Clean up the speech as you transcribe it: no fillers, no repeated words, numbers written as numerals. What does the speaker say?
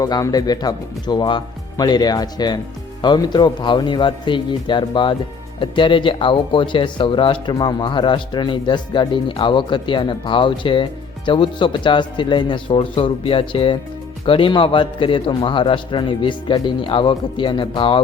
ગામડે બેઠા જોવા મળી રહ્યા છે. હવે મિત્રો, ભાવની વાત થઈ ગઈ, ત્યારબાદ અત્યારે જે આવકો છે, સૌરાષ્ટ્રમાં મહારાષ્ટ્રની 10 ગાડીની આવક હતી અને ભાવ છે 1450થી લઈને 1600 રૂપિયા છે. કડીમાં વાત કરીએ તો મહારાષ્ટ્રની 20 ગાડીની આવક હતી અને ભાવ.